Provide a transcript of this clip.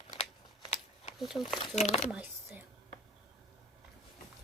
엄청 부드러워서 맛있어요.